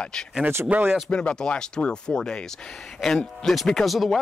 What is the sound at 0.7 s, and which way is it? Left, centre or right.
Speech, right.